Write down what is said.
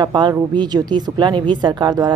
पाल, Ruby, ज्योति शुक्ला ने भी सरकार द्वारा।